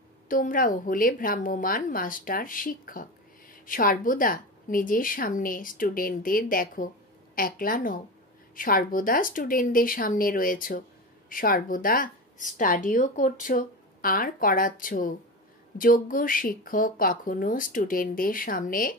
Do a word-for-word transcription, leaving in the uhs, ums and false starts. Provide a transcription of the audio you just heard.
তোমরাও হলে ভ্রাম্যমান মাস্টার শিক্ষক। সর্বদা নিজের সামনে স্টুডেন্টদের দেখো, একলা নও, সর্বদা স্টুডেন্টদের সামনে রয়েছ, সর্বদা স্টাডিও করছো আর করাচ্ছ। যোগ্য শিক্ষক কখনো স্টুডেন্টদের সামনে।